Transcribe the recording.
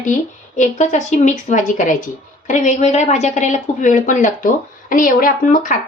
एकच अशी मिक्स भाजी करायची, कारण वेगवेगळ्या भाज्या करायला खूप वेळ पण लागतो आणि एवढ्या आपण मग खात.